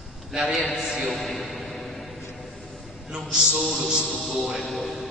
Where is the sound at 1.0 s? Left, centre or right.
Centre.